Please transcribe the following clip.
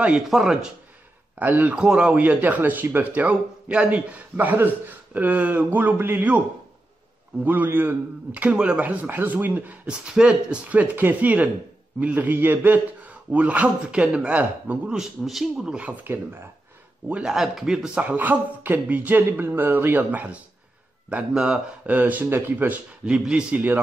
يتفرج على الكرة وهي داخله الشباك تاعو. يعني محرز نقولوا باللي اليوم نقولوا نتكلموا على محرز، محرز وين استفاد كثيرا من الغيابات، والحظ كان معاه. ما نقولوش، ماشي نقولوا الحظ كان معاه، هو لاعب كبير بصح الحظ كان بجانب رياض محرز. بعد ما شفنا كيفاش les blessés اللي.